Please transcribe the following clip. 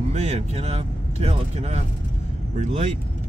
Man, can I tell, can I relate?